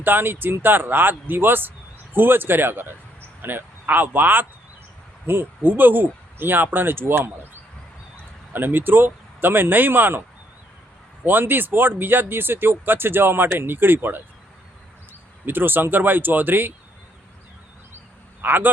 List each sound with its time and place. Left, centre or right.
0.0 s a man's voice: right
11.3 s speech: right
15.4 s speech: right
18.4 s speech: right